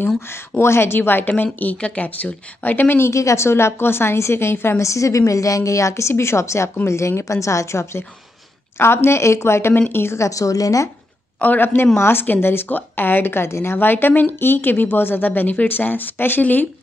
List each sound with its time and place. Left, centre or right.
0.6 s a woman's voice: left
3.0 s a woman's voice: left
4.8 s a woman's voice: left
8.7 s a woman's voice: left
9.8 s a woman's voice: left
10.1 s a woman's voice: left
11.6 s a woman's voice: left
13.7 s speech: left